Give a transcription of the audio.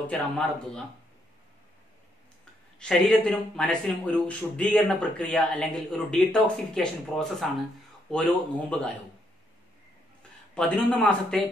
Doctor Ammar Abdulla. ശരീരത്തിനും മനസ്സിനും ഒരു ശുദ്ധീകരണ പ്രക്രിയ അല്ലെങ്കിൽ ഒരു ഡീടോക്സിഫിക്കേഷൻ പ്രോസസ്സാണ് ഓരോ നോമ്പ് കാലവും. 11 മാസത്തെ